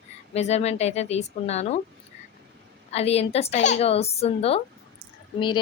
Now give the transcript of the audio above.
Measurement అయితే తీసుకున్నాను. అది ఎంత స్టైల్గా వస్తుందో మీరే.